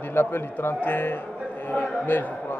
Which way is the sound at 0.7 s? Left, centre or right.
Left.